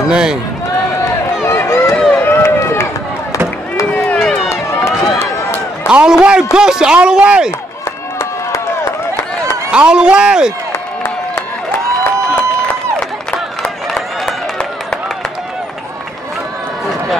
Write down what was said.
Name. All the way, push it, all the way. All the way.